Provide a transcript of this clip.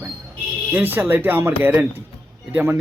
ইনশাল্লাহ। এটা আমার গ্যারান্টি, এটি আমার।